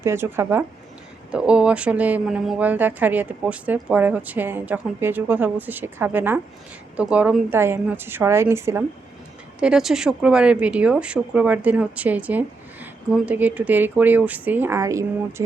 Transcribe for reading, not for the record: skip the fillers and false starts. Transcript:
পেঁয়াজু খাবা। তো ও আসলে মানে মোবাইল দেখার ইয়েতে পড়ছে, পরে হচ্ছে যখন পেঁয়াজুর কথা বলছে সে খাবে না, তো গরম তাই আমি হচ্ছে সরাই নিছিলাম। তো এটা হচ্ছে শুক্রবারের ভিডিও। শুক্রবার দিন হচ্ছে এই যে ঘুম থেকে একটু দেরি করে উঠছি, আর ইমু।